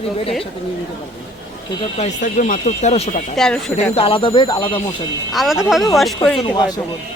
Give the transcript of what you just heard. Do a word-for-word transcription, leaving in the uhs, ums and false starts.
Bed একসাথে নিয়ে নিতে পারবেন। এটার প্রাইস থাকবে মাত্র তেরোশো টাকা। এটা কিন্তু তেরোশো টাকা। আলাদা বেড, আলাদা মশারি, আলাদাভাবে ওয়াশ করে নিতে পারবেন।